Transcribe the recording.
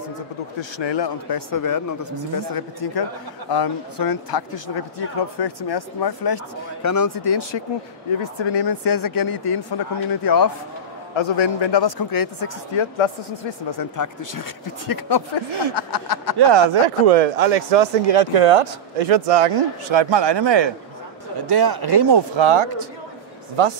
Unsere Produkte schneller und besser werden und dass man sie besser repetieren kann. So einen taktischen Repetierknopf für euch zum ersten Mal. Vielleicht kann er uns Ideen schicken. Ihr wisst ja, wir nehmen sehr, sehr gerne Ideen von der Community auf. Also wenn da was Konkretes existiert, lasst es uns wissen, was ein taktischer Repetierknopf ist. Ja, sehr cool. Alex, du hast den Gerät gehört. Ich würde sagen, schreib mal eine Mail. Der Remo fragt, was